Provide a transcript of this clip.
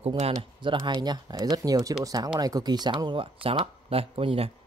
Công an này, rất là hay nhá. Đấy, rất nhiều chế độ sáng, con này cực kỳ sáng luôn các bạn, sáng lắm. Đây các bạn nhìn này.